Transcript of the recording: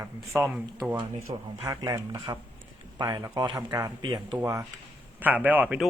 ซ่อมตัวในส่วนของภาคแรมนะครับ ไปแล้วก็ทำการเปลี่ยนตัว ฐานไบออสไปด้วย